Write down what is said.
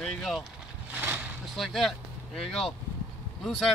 There you go. Just like that. There you go. Loose.